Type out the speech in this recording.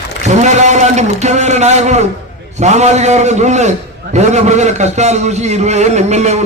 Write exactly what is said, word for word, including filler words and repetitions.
చంద్రరావు లాంటి ముఖ్యమైన నాయకుడు సామాజిక వర్గం చూడలే, పేద ప్రజల కష్టాలు చూసి ఇరవై ఏళ్ళు ఎమ్మెల్యే.